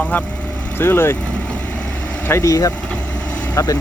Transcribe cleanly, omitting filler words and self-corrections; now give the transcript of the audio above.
องครับ ซื้อเลย ใช้ดีครับ ถ้าเป็น